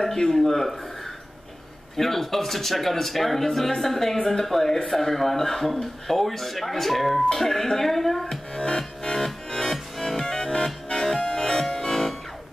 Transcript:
You look. He loves to check on his hair, doesn't Let me just move some things into place, everyone. Always checking his hair. Kidding me right now?